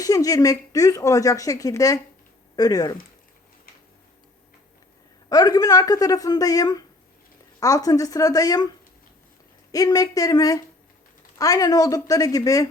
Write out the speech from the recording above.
5. ilmek düz olacak şekilde örüyorum. Örgümün arka tarafındayım. 6. sıradayım. İlmeklerimi aynen oldukları gibi.